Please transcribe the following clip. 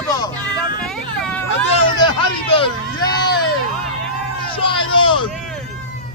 And they're on their honeymoon, yay! Shine on!